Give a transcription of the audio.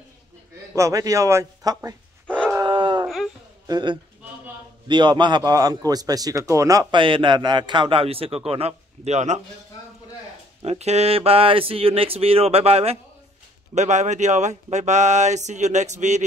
ເວົ້າໄວ້ ດີອໍໄວ້ ທັອກໄວ້. ດີອໍມາຮັບເອົາອັງໂກໄປຊິຄາໂກເນາະ ໄປນັ້ນ ຄາວດາວຢູ່ຊິຄາໂກເນາະ ດີອໍເນາະ. ໂອເຄ bye, see you next video. Bye bye ໄວ້ bye bye ໄວ້ ດີອໍໄວ້ bye bye, see you next video.